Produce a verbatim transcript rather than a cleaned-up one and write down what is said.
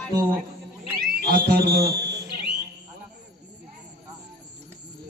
तो अथर्व.